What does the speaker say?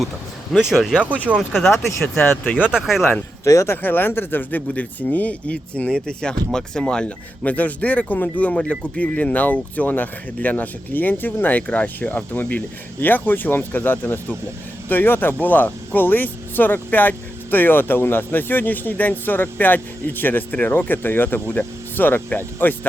Ну що ж, я хочу вам сказати, що це Toyota Highlander. Toyota Highlander завжди буде в ціні і цінитися максимально. Ми завжди рекомендуємо для купівлі на аукціонах для наших клієнтів найкращі автомобілі. Я хочу вам сказати наступне. Toyota була колись 45, Toyota у нас на сьогоднішній день 45 і через 3 роки Toyota буде 45. Ось так.